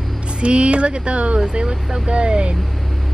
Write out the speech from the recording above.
See, look at those. They look so good.